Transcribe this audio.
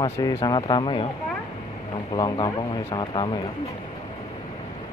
Masih sangat ramai ya. Yang pulang kampung masih sangat ramai ya.